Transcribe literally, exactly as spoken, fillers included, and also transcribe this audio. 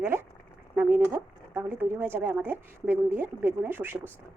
গেলে নামিয়ে নেব। তাহলে তৈরি হয়ে যাবে আমাদের বেগুন দিয়ে বেগুনের সর্ষে পোস্ত।